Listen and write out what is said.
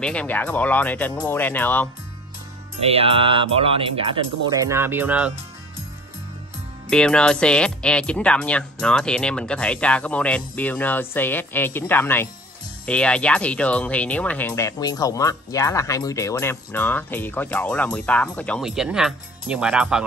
Biết em gã cái bộ lo này trên cái model nào không? Thì bộ lo này em gã trên cái model Pioneer CSE 900 nha. Nó thì anh em mình có thể tra cái model Pioneer CSE 900 này. Thì giá thị trường thì nếu mà hàng đẹp nguyên thùng á, giá là 20 triệu anh em. Nó thì có chỗ là 18, có chỗ 19 ha. Nhưng mà đa phần.